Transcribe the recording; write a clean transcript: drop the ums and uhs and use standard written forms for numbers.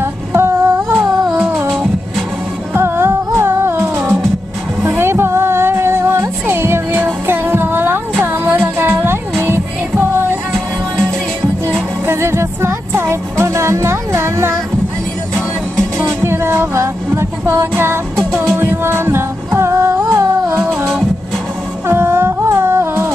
Oh, oh, oh. Hey boy, I really wanna see if you can go a long time with a girl like me. Hey boy, I really wanna see you, 'cause you're just my type. Oh na na na na. I need a boy. Won't get over. I'm looking for a guy who you wanna. Oh, oh, oh.